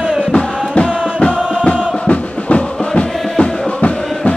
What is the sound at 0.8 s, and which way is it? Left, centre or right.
Music, left.